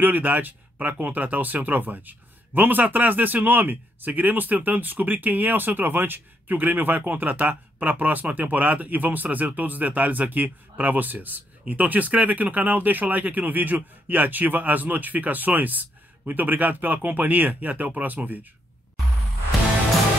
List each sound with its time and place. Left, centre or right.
0.0 s speech: right